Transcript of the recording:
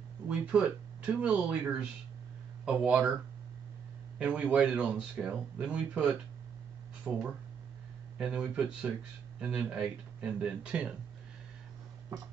We put 2 milliliters of water and we weighed it on the scale. Then we put 4, and then we put 6, and then 8, and then 10.